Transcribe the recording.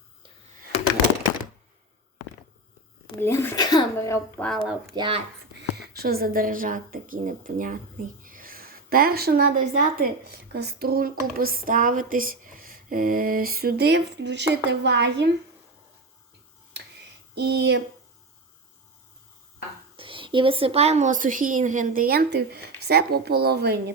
Блін, камера впала опять. Що за держак такий непонятний? Перше треба взяти каструльку, поставитись сюди, включити ваги і висипаємо сухі інгредієнти все по половині.